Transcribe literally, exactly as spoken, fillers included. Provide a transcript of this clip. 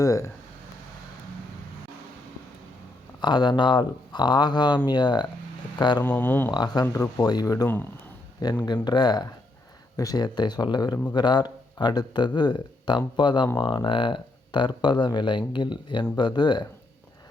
அதனால் ஆகாமிய கர்மமும் அகன்று போய்விடும் என்கின்ற விஷயத்தை சொல்ல விரும்புகிறார். அடுத்தது தம்பதமான தற்பதம் விலங்கில் என்பது.